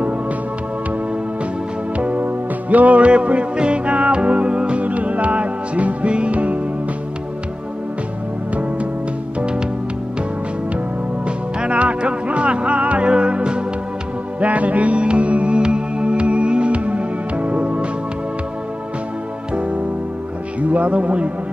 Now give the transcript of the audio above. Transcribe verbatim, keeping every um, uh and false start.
You're everything I would like to be. And I can fly higher than an eagle, 'cause you are the wind.